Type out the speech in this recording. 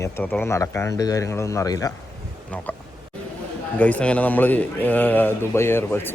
എത്രത്തോളം നടക്കാനുണ്ട് കാര്യങ്ങളൊന്നും അറിയില്ല, നോക്കാം ഗൈസ്. അങ്ങനെ നമ്മൾ ദുബായ് എയർപോർട്ട്.